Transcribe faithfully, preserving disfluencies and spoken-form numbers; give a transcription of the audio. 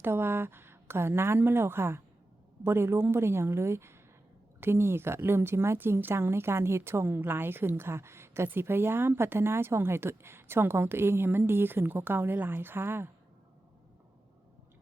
แต่ว่าก็นานมาแล้วค่ะ บ่ได้ลงบ่ได้หยังเลย ทีนี้ก็เริ่มสิมาจริงจังในการเฮ็ดช่องหลายขึ้นค่ะก็สิพยายามพัฒนาช่องให้ตัวช่องของตัวเองให้มันดีขึ้นกว่าเก่าหลายๆค่ะ